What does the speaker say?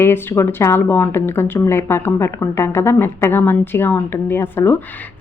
Taste కూడా చాలా బాగుంటుంది. కొంచెం లేపాకం పట్టుకుంటాం కదా, మెత్తగా మంచిగా ఉంటుంది అసలు.